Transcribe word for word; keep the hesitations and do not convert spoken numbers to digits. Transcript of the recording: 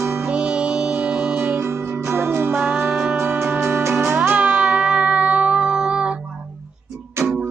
ดี ขึ้นมา